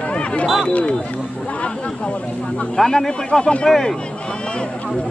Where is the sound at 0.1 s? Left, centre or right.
Left.